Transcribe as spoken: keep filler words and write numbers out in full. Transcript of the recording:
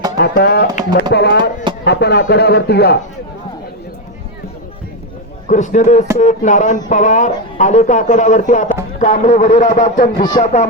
आता पवार, आपण आकड्यावरती या. कृष्णदेव शेठ नारायण पवार आले का आकड्यावरती? आता कांबळे वडेराबादच्या दिशा.